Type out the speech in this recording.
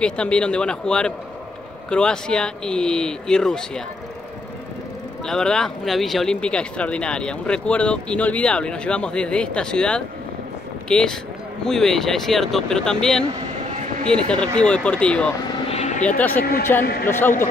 Que es también donde van a jugar Croacia y Rusia. La verdad, una villa olímpica extraordinaria, un recuerdo inolvidable. Nos llevamos desde esta ciudad que es muy bella, es cierto, pero también tiene este atractivo deportivo. Y atrás se escuchan los autos.